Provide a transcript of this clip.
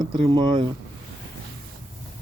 Тримаю.